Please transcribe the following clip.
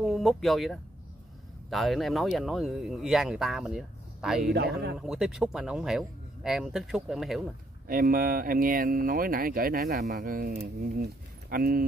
Múc vô vậy đó. Trời, em nói với anh nói gan người ta mình vậy đó. Tại mấy anh không có tiếp xúc mà anh không hiểu, em tiếp xúc em mới hiểu nè. Em nghe nói nãy kể nãy là mà anh.